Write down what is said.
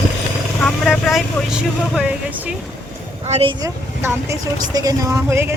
আমরা প্রায় পৌঁছব হয়ে গেছি। আর এই যে কান্তি সুইটস থেকে নেওয়া হয়ে গেছে।